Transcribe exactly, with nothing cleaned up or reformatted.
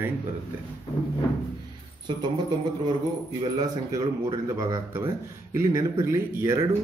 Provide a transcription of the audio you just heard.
Nine ಬರುತ್ತೆ. So ತೊಂಬತ್ತೊಂಬತ್ತರವರೆಗೂ ಇವೆಲ್ಲ ಸಂಖ್ಯೆಗಳು ಮೂರರಿಂದ ಭಾಗ ಆಗ್ತವೆ. ಇಲ್ಲಿ ನೆನಪಿರಲಿ, ಎರಡು.